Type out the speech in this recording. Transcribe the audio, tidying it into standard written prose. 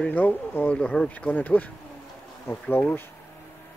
You know, all the herbs gone into it, and flowers.